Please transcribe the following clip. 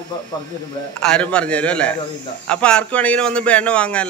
പറഞ്ഞു തരും ഇവിടെ. ആരും പറഞ്ഞു തരും അല്ലേ? എല്ലാവരും അറിയില്ല. അപ്പൊ ആർക്ക് വേണമെങ്കിലും വന്ന് ബേണ് വാങ്ങാം.